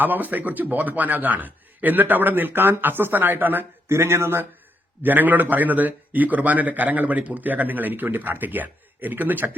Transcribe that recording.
ഭാവാവസ്ഥയെക്കുറിച്ച് ബോധവാനാകാണ്. എന്നിട്ട് അവിടെ നിൽക്കാൻ അസ്വസ്ഥനായിട്ടാണ് തിരിഞ്ഞു നിന്ന് ജനങ്ങളോട് പറയുന്നത്, ഈ കുർബാനയുടെ കരങ്ങൾ വഴി പൂർത്തിയാക്കാൻ നിങ്ങൾ എനിക്ക് വേണ്ടി പ്രാർത്ഥിക്കുക, എനിക്കൊന്നും ശക്തി.